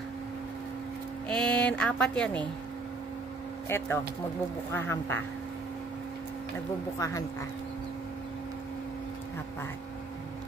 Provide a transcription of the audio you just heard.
And apat yan eh. Eto, magbubukahan pa. Nagbubukahan pa. Apat.